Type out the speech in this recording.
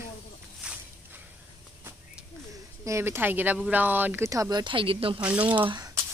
नै बे थाइगिराबो बिराद गोथाव, बेयाव थाइगिर दंफां दङ।